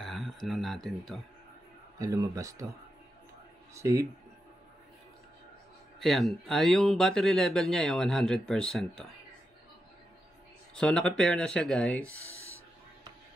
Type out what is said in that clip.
Ano natin to? Ay, lumabas to. Save. Ayan. Yung battery level niya, yung 100% to. So, naka-pair na siya, guys.